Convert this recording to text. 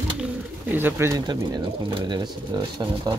Ei se prezintă bine din punct de vedere de sănătate.